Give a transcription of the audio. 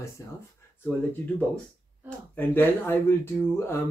Myself. So I'll let you do both. Oh. And then I will do